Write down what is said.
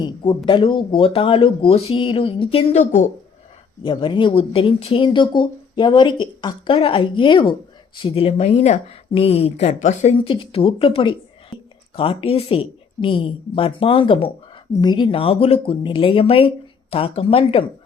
గుడ్డలు గోతాలు గోసీలు ఇంకెందుకు? ఎవరిని ఉద్ధరించేందుకు ఎవరికి అక్కర అయ్యేవు? శిథిలమైన నీ గర్భసంచికి తూట్లుపడి కాటేసే నీ మర్మాంగము మిడి నాగులకు నిలయమై తాకమంటం.